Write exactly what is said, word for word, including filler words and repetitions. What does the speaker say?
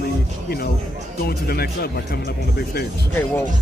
You know, going to the next level by coming up on the big stage. Okay, well,